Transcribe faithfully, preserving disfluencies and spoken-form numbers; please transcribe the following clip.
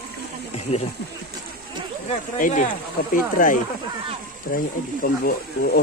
Ini kopi try. Try ini kombo.